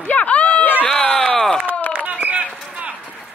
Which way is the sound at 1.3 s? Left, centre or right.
Centre.